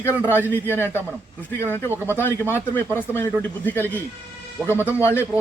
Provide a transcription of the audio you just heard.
రాజనీతి అని అంటాం మనం. తుష్టీకరణ అంటే ఒక మతానికి మాత్రమే పరస్థమైనటువంటి బుద్ధి కలిగి ఒక మతం వాళ్లే.